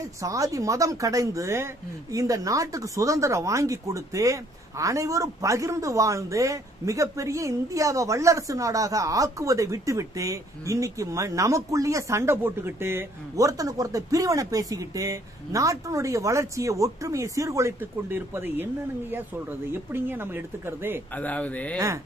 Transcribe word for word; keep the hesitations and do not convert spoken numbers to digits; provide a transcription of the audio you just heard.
சாதி மதம் கடைந்து இந்த நாட்டுக்கு சுதந்திரம் வாங்கி கொடுத்து அனைவரும் பகிர்ந்து வாழ்ந்து மிகப்பெரிய இந்தியாவை வல்லரசு நாடாக ஆக்குவதை விட்டுவிட்டு இன்னைக்கு நமக்குள்ளேயே சண்டை போட்டுக்கிட்டு ஒருத்தனுக்கு ஒருத்தன் பிரிவினை பேசிக்கிட்டு நாட்டினுடைய வளர்ச்சியை ஒற்றுமையை சீர்குலைத்துக் கொண்டு இருப்பதை என்னன்னுங்கய்யா சொல்றது? எப்படிங்க நம்ம எடுத்துக்கிறது? அதாவது.